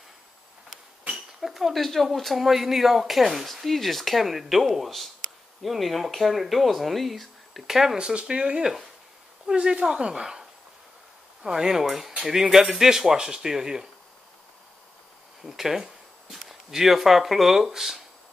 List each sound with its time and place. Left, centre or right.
1.1 s speech: centre
11.4 s speech: centre
15.4 s speech: centre